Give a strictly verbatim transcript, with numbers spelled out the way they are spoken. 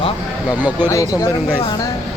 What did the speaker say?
നമുക്കൊരു ദിവസം വരും ഗൈസ്.